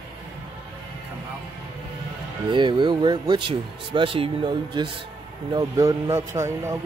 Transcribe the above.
Come out. Yeah, we'll work with you. Especially, you know, you just, you know, building up, trying, you know,